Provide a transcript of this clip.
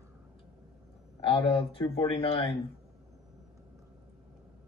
Out of 249.